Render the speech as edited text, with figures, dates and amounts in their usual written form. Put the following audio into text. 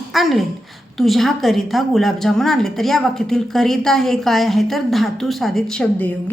आणलेत. तुझ्याकरिता गुलाबजामुन आणले. तर या वाक्यातील करिता हे काय आहे? तर धातू साधित शब्दयोगी.